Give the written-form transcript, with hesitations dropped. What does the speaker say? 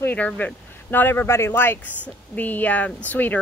Sweeter, but not everybody likes the sweeter.